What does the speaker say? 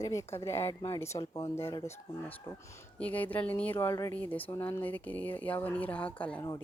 ಬೇಕಾದರೆ ಆ್ಯಡ್ ಮಾಡಿ ಸ್ವಲ್ಪ, ಒಂದೆರಡು ಸ್ಪೂನಷ್ಟು. ಈಗ ಇದರಲ್ಲಿ ನೀರು ಆಲ್ರೆಡಿ ಇದೆ, ಸೊ ನಾನು ಇದಕ್ಕೆ ಯಾವ ನೀರು ಹಾಕಲ್ಲ ನೋಡಿ.